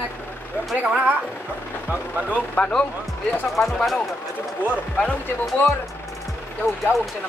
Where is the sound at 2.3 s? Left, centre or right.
Left.